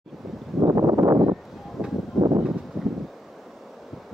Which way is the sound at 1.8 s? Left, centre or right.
Centre.